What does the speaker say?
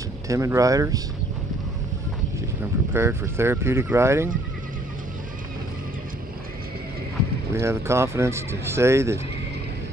And timid riders. She's been prepared for therapeutic riding. We have the confidence to say that